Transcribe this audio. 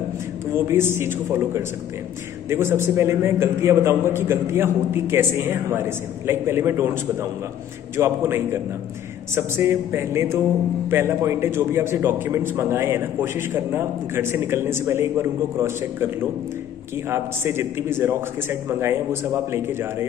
तो वो भी इस चीज़ को फॉलो कर सकते हैं। देखो, सबसे पहले मैं गलतियाँ बताऊंगा कि गलतियाँ होती कैसे हैं हमारे से। लाइक पहले मैं डोंट्स बताऊंगा जो आपको नहीं करना। सबसे पहले तो पहला पॉइंट है, जो भी आपसे डॉक्यूमेंट्स मंगाए हैं ना, कोशिश करना घर से निकलने से पहले एक बार उनको क्रॉस चेक कर लो कि आपसे जितनी भी जेरोक्स के सेट मंगाए हैं वो सब आप लेके जा रहे।